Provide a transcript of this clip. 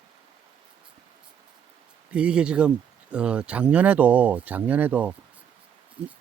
이게 지금 작년에도.